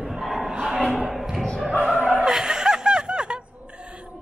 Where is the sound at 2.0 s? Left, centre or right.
Centre.